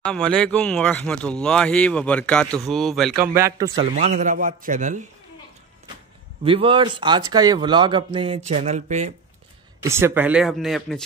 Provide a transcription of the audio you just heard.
अस्सलामुअलैकुम वरहमतुल्लाहि वबरकातुहू। Welcome back to Salman Hyderabad channel. Viewers, आज का ये व्लॉग अपने चैनल पे, इससे पहले हमने अपने